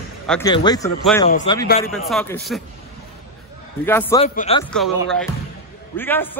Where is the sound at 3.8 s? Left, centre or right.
Centre.